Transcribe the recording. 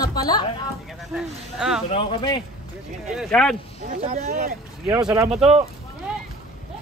Pala. Ito na ako kami. Yan. Sige, salamat to.